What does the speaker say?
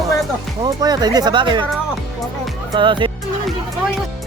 Oo, payat. Hindi, sa bagay. Sa.